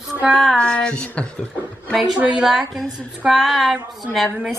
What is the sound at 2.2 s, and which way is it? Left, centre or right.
Speech, centre.